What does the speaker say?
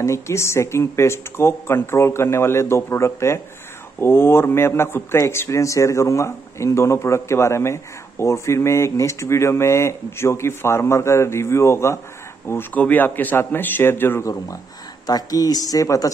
यानी कि सेकिंग पेस्ट को कंट्रोल करने वाले दो प्रोडक्ट है। और मैं अपना खुद का एक्सपीरियंस शेयर करूंगा इन दोनों प्रोडक्ट के बारे में, और फिर मैं एक नेक्स्ट वीडियो में जो कि फार्मर का रिव्यू होगा उसको भी आपके साथ में शेयर जरूर करूंगा, ताकि इससे पता।